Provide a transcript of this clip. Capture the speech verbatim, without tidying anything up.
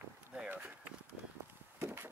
There.